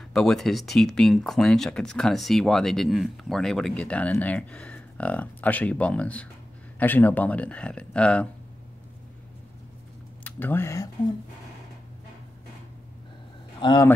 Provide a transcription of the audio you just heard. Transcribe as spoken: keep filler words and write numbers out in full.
But with his teeth being clenched, I could kind of see why they didn't weren't able to get down in there. Uh, I'll show you Bulma's. Actually, no, Bulma didn't have it. Uh, do I have one? Um, I